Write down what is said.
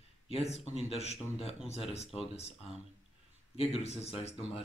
jetzt und in der Stunde unseres Todes. Amen. Gegrüßet seist du, Maria.